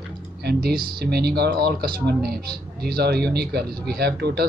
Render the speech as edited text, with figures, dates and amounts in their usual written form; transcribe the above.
And these remaining are all customer names. These are unique values. We have total.